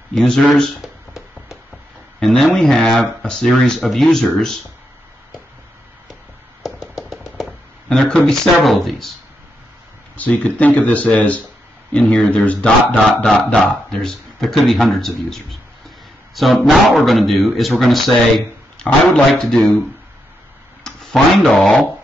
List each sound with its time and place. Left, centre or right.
0.1 s a sound: centre
2.1 s speech: centre
6.6 s a sound: centre
8.0 s speech: centre
10.1 s speech: centre
19.2 s speech: centre
20.8 s speech: centre